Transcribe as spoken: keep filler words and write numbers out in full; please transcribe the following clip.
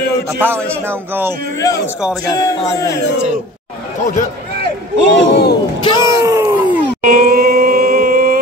Apparently it's an own goal. We've scored again. five nil, get in. Told you. Oh.